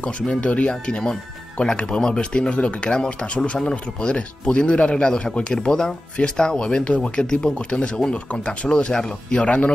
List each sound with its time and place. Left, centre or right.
0.3 s speech: left